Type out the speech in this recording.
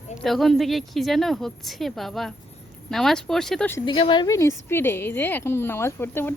তখন থেকে কি যেন হচ্ছে বাবা। নামাজ পড়ছে তো সিদ্দিকা পারবেন স্পিডে, এই যে এখন নামাজ পড়তে পড়তে।